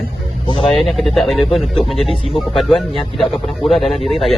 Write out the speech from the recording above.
Bunga raya ini akan tetap relevan untuk menjadi simbol perpaduan yang tidak akan pernah pudar dalam diri rakyat.